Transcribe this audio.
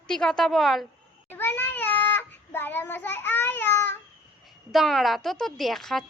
সত্যি কথা বল। বানায়া বারা মশাই আয়া। দাঁড়া তো, দেখা।